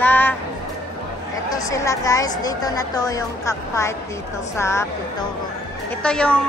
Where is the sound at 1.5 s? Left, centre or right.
Centre.